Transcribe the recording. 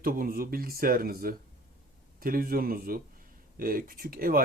Laptopunuzu, bilgisayarınızı, televizyonunuzu, küçük ev